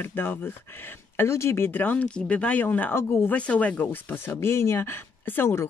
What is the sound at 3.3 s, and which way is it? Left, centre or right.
Speech, centre.